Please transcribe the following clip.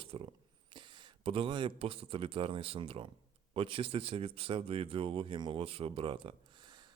Подолає посттоталітарний синдром, очиститься від псевдоідеології молодшого брата.